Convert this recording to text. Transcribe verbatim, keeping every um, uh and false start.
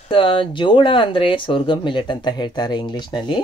ಜೋಳ ಅಂದರೆ sorghum millet ಅಂತ ಹೇಳ್ತಾರೆ ಇಂಗ್ಲೀಷ್ನಲ್ಲಿ.